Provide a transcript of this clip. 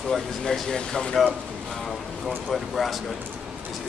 I feel like this next game coming up, going to play Nebraska,